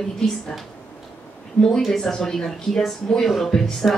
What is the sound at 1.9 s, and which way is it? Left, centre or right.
A woman's voice, centre.